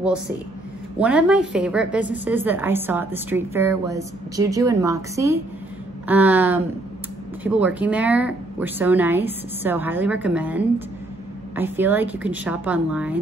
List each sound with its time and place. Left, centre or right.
0.9 s a woman's voice: centre